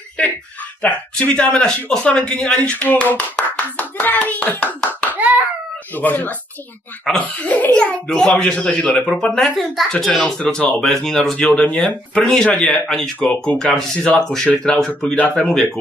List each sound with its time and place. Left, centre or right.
0.8 s speech: centre
5.1 s hands: centre
5.9 s a child's voice: left